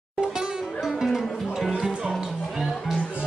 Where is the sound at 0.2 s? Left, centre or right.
Centre.